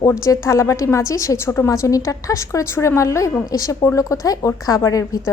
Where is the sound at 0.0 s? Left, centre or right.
Left.